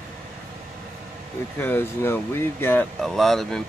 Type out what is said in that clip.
Because, you know, we've got a lot of